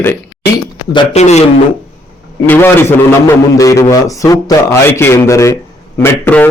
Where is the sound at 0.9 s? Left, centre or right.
Left.